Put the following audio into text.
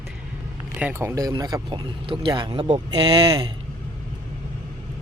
แทนของเดิมนะครับผมทุกอย่างระบบแอร์